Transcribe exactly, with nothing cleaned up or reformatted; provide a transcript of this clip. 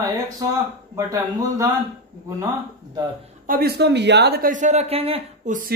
एक सौ बटा मूलधन गुना दर। अब इसको हम याद कैसे रखेंगे, उस।